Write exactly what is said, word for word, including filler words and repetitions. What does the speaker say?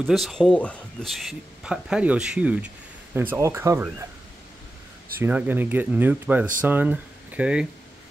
This whole this patio is huge, and it's all covered. So you're not gonna get nuked by the sun, okay?